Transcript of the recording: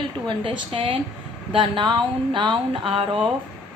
To understand the noun. Noun are of